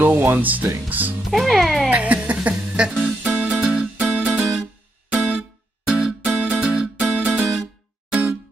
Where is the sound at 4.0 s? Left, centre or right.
Right.